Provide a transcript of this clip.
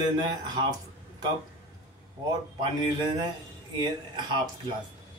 लेना है half cup और पानी लेना है ये हाफ गिलास।